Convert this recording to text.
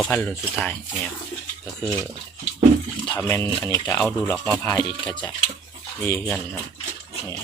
พันธุ์รุ่นสุดท้ายเนี่ยก็คือ ถ้าแม่นอันนี้ก็เอาดูหลอกมาพายอีกก็จะ ดีขึ้นครับเนี่ย